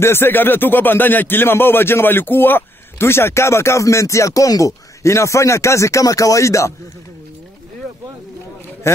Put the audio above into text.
RDC kabisa, tuko hapa ndani ya kilima ambao bajenga balikuwa tuisha kaba. Government ya Kongo inafanya kazi kama kawaida.